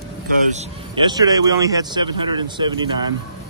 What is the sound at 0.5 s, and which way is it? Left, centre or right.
Speech, centre.